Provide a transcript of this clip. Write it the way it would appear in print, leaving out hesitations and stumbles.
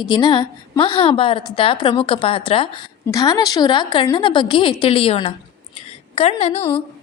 ಈ ದಿನ ಮಹಾಭಾರತದ ಪ್ರಮುಖ ಪಾತ್ರ ದಾನಶೂರ ಕರ್ಣನ ಬಗ್ಗೆ ತಿಳಿಯೋಣ. ಕರ್ಣನು.